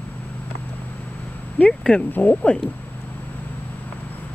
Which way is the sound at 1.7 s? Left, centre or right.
Centre.